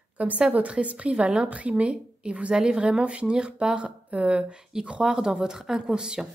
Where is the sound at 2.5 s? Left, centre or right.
Right.